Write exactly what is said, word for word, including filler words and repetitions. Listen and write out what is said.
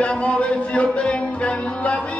Amores yo tenga en la vida.